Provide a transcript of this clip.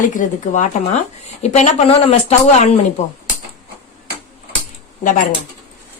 தாளிக்கிறதுக்கு வாட்டமா. இப்ப என்ன பண்ணுவோம், நம்ம ஸ்டவ் ஆன் பண்ணிப்போம். இந்த பாருங்க.